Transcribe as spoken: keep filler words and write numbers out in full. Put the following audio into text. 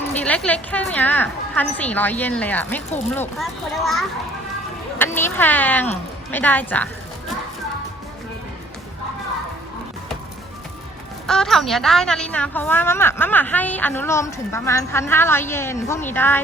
ดีเล็กๆแค่เนี้ยพันสี่ร้อยเยนเลยอะไม่คุ้มลูก あ、これは อันนี้แพงไม่ได้จ้ะ เออแถวเนี้ยได้นะลีนาเพราะว่ามะหมา มะหมาให้อนุโลมถึงประมาณพันห้าร้อยเยน พวกนี้ได้。